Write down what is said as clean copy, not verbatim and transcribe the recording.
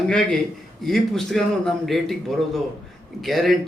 ಹಾಗಾಗಿ ಈ ಪುಸ್ತಕನೂ ನಮ್ಮ ಡೇಟಿಗೆ ಬರೋದು ಗ್ಯಾರಂಟಿ.